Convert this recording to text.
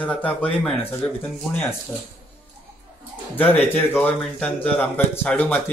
आतां बरी मेळना, सगळे भितर गुणे आसता. जर हेचेर गव्हर्मेंटान जर आमकां शाडू माती.